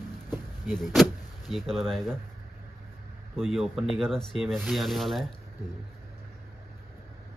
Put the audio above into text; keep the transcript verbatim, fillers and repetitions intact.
ये देखिए ये कलर आएगा, तो ये ओपन नहीं कर रहा, सेम ऐसे ही आने वाला है।